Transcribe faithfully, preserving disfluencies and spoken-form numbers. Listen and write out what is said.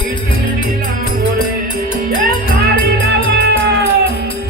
ઈટડી લાવો રે. એ સારી લાવો.